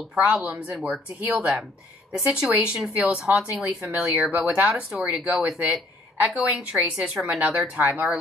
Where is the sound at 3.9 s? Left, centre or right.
Right.